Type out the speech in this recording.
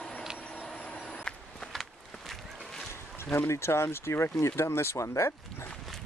How many times do you reckon you've done this one, Dad?